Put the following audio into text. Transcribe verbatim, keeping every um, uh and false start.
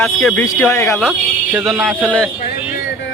আজকে বৃষ্টি হয়ে গেল, সেজন্য আসলে।